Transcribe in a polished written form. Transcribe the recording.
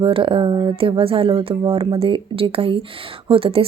तेव्हा झालं होतं वॉरमध्ये जे काही होतं ते.